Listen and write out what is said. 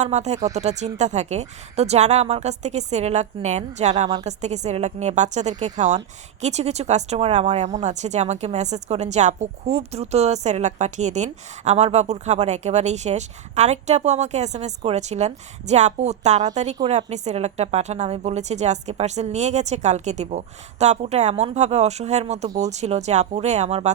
মাথায় কতটা চিন্তা থাকে। তো যারা আমার কাছ থেকে সেরেলাক নেন, যারা আমার কাছ থেকে সেরেলাক নিয়ে বাচ্চাদেরকে খাওয়ান, কিছু কিছু কাস্টমার আমার এমন আছে যে আমাকে মেসেজ করেন যে আপু খুব দ্রুত সেরেলাক পাঠিয়ে দিন, আমার বাবুর খাবার একেবারেই শেষ। আরেকটা আপু আমাকে SMS করেছিলেন যে আপু তাড়াতাড়ি করে আপনি সেরেলাকটা পাঠান, আমি বলেছি যে আজকে পার্সেল নিয়ে গেছে কালকে দিব। তো আপুটা এমনভাবে অসহায়ের মতো বলছিল যে আপুরে আমার